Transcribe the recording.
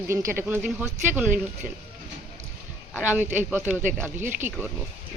দিন কেটে কোনো দিন হচ্ছে, কোনো দিন হচ্ছে না। আর আমি তো এই পথে পথে কাঁদি, আর কী করবো?